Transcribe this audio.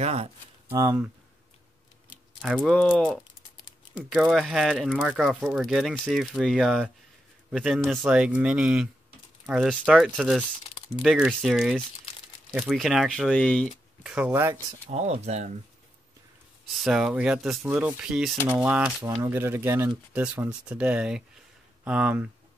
Got. I will go ahead and mark off what we're getting, see if we, within this like mini, or the start to this bigger series, if we can actually collect all of them. So we got this little piece in the last one. We'll get it again in this one's today.